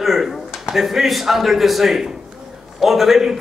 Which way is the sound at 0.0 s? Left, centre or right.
Centre.